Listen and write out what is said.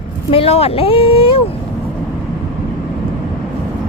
ไม่รอดแล้ว